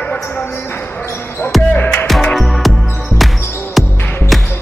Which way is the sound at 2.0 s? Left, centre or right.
Centre.